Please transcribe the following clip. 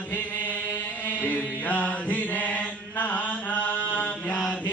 दिव्याधिने नाना।